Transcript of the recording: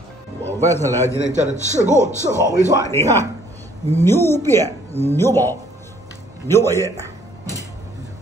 我外甥来今天叫他吃够吃好为算。你看，牛鞭牛宝牛宝叶。